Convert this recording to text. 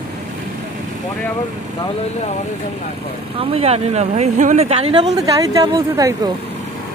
পরে আবার ঝামেলা হইলে আমার এখানে না কয়। আমি জানি না ভাই, মানে জানি না বলতে জাহিদ যা বলছে তাই তো।